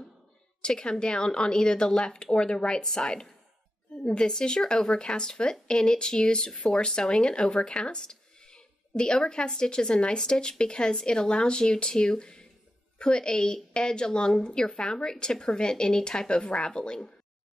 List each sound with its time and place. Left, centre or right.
0.6 s a woman's voice: left